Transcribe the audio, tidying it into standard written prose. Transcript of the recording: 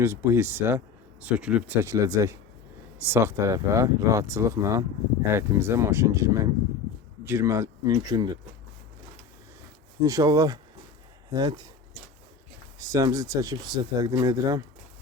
Bu hissə sökülüb çəkiləcək sağ tərəfə, rahatçılıqla həyətimizə maşın girmə mümkündür. İnşallah həyət hissəmizi çəkib sizə təqdim edirəm.